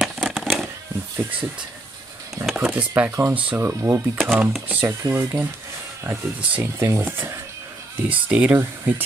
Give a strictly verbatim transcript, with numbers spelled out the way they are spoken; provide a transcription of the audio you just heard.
And fix it. And I put this back on so it will become circular again. I did the same thing with the stator right.